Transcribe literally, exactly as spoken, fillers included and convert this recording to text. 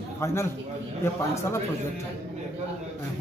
Final ये पाँच साल प्रोजेक्ट है।